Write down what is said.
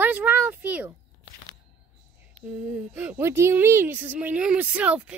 What is wrong with you? What do you mean? This is my normal self.